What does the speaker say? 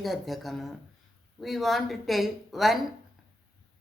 అర్థకము. We want to tell one.